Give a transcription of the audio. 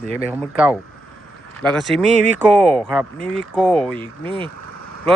อยากได้69,000แล้วก็สิมีวิโก้ครับ มีวิโก้อีกมี